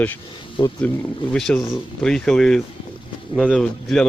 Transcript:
От ви зараз приїхали на ділянку.